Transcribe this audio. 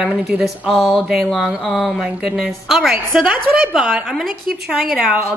I'm gonna do this all day long. Oh my goodness. All right, so that's what I bought. I'm gonna keep trying it out. I'll